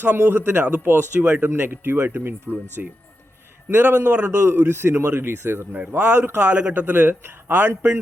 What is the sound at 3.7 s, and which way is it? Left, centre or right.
Speech, right.